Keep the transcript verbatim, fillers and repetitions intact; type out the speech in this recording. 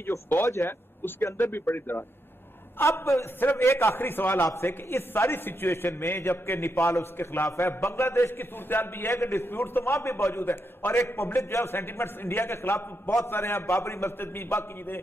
जो फौज है उसके अंदर भी बड़ी दरार। अब सिर्फ एक आखिरी सवाल आपसे कि इस सारी सिचुएशन में जबकि नेपाल उसके खिलाफ है, बांग्लादेश की सूरत भी है कि डिस्प्यूट तो वहां भी मौजूद है और एक पब्लिक जो है सेंटिमेंट्स इंडिया के खिलाफ बहुत सारे हैं, बाबरी मस्जिद भी, बाकी चीजें।